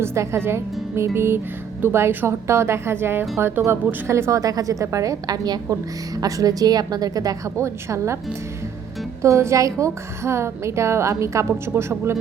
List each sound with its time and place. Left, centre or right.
0.0 s a woman's voice: right
6.1 s a woman's voice: right
7.6 s a woman's voice: right
9.4 s a woman's voice: right
11.5 s a woman's voice: right